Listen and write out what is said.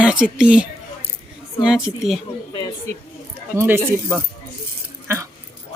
สิตี ย่าสิตี 80 มึงได้ 10 บ่ อ้าว